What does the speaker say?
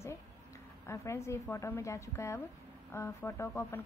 से। और फ्रेंड्स ये फ़ोटो में जा चुका है। अब फ़ोटो को ओपन।